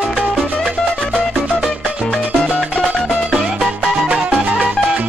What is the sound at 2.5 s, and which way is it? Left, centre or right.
Music, right.